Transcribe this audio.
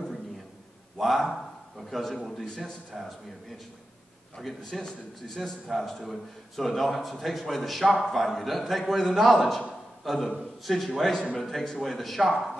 Over again. Why? Because it will desensitize me eventually. I'll get desensitized to it, so it takes away the shock value. It doesn't take away the knowledge of the situation, but it takes away the shock.